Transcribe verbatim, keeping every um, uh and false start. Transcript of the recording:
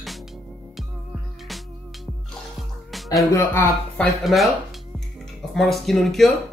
And we're gonna add five milliliters of maraschino liqueur.